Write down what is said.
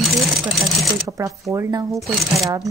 ताकि कोई कपड़ा फोल्ड ना हो, कोई ख़राब।